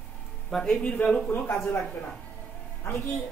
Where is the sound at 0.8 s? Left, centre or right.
Centre.